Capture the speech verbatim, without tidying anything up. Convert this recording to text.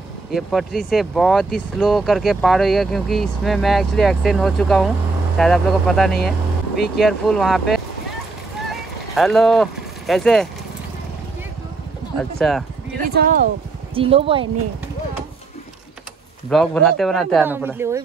ये पटरी से बहुत ही स्लो करके पार होएगा क्योंकि इसमें मैं एक्चुअली एक्सीडेंट हो चुका हूँ, शायद आप लोगों को पता नहीं है। बी केयरफुल वहाँ पे। हेलो, कैसे? अच्छा, ठिकै छ, ढिलो भयो नि। ब्लॉग बनाते बनाते आना पड़ा।